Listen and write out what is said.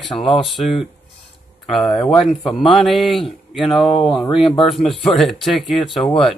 Lawsuit. It wasn't for money, you know, reimbursements for their tickets or what.